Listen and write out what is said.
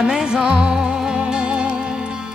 Maison.